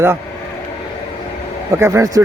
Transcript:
కదా. Okay friends.